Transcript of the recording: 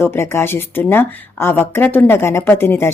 ప్రకాశిస్తున్న ఆ వక్రతుండ గణపతిని.